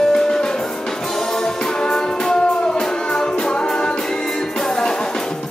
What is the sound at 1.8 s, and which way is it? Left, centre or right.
Music, centre.